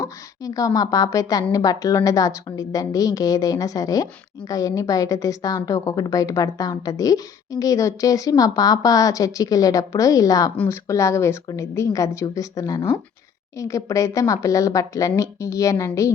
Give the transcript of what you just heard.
ఇంకా మా పాప అయితే అన్ని బట్టల్లోనే దాచుకుండిద్దండి. ఇంకేదైనా సరే ఇంకా అవన్నీ బయట తీస్తూ ఉంటే ఒక్కొక్కటి బయట పడతా ఉంటుంది. ఇంకా ఇది వచ్చేసి మా పాప చర్చికి వెళ్ళేటప్పుడు ఇలా ముసుగులాగా వేసుకునిద్ది, ఇంకా అది చూపిస్తున్నాను. ఇంక ఇప్పుడైతే మా పిల్లల బట్టలన్నీ ఇయ్యేనండి.